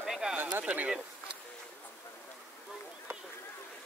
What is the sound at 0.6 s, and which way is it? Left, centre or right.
Speech, right.